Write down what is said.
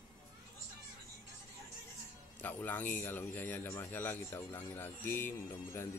Kita ulangi, kalau misalnya ada masalah kita ulangi lagi, mudah-mudahan.